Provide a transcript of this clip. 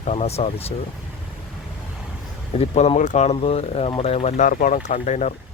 കാണാൻ സാധിച്ചത്. ഇതിപ്പോൾ നമ്മൾ കാണുന്നത് നമ്മുടെ വല്ലാർപാടം കണ്ടെയ്നർ.